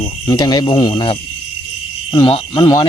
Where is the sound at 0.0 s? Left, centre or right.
Centre.